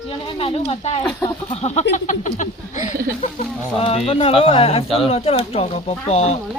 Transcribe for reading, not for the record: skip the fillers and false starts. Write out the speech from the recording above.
Koj noj lub iPhone los coj los tsom kom pom pom.